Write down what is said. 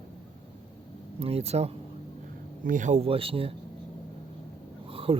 No i co? Michał właśnie.